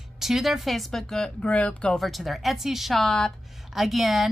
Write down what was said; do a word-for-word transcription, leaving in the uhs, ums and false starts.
to their Facebook group, go over to their Etsy shop. Again,